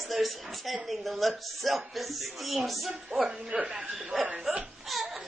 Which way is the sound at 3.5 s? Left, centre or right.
Right.